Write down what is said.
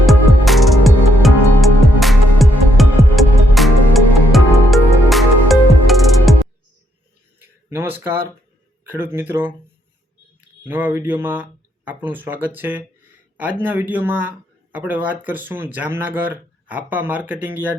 નમસ્કાર ખેડૂત મિત્રો, નવા વિડીયોમાં આપણું સ્વાગત છે. આજના વિડીયોમાં આપણે વાત કરશું જામનગર હાપા માર્કેટિંગ યાર્ડ.